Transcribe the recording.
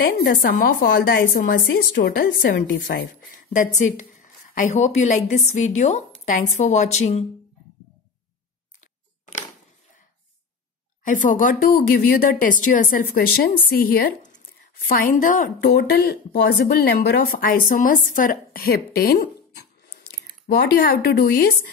10. The sum of all the isomers is total 75. That's it. I hope you like this video. Thanks for watching. I forgot to give you the test yourself question. See here. Find the total possible number of isomers for heptane. What you have to do is,